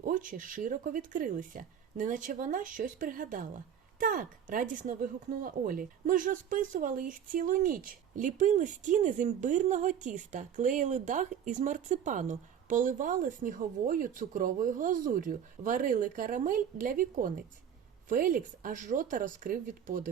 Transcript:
Очі широко відкрилися, неначе вона щось пригадала. Так, радісно вигукнула Олі. Ми ж розписували їх цілу ніч. Ліпили стіни з імбирного тіста, клеїли дах із марципану, поливали сніговою цукровою глазур'ю, варили карамель для віконець. Фелікс аж рота розкрив від подиву.